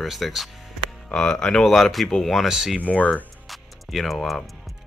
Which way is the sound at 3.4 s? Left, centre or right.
Centre.